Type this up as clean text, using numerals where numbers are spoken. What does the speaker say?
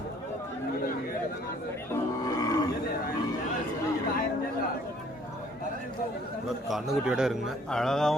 கண்ணுக்குட்டியோட இருக்குங்க, அழகாகவும்.